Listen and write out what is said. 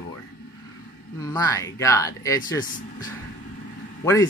My God, it's just, what is